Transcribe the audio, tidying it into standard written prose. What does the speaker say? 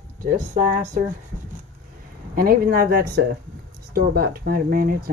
Just slice her. And even though that's a store-bought tomato mayonnaise,